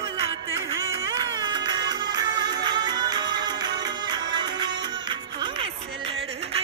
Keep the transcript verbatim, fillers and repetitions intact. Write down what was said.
बुलाते हैं। हाँ, ऐसे लड़के।